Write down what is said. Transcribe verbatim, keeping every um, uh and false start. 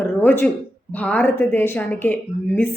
రోజు భారతదేశానికే మిస్.